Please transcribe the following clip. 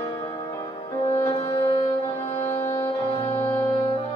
(no speech)